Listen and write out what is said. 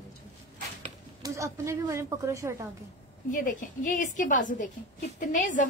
बस अपने भी मैंने पकड़ो शर्ट आके। ये देखें, ये इसके बाजू देखें कितने।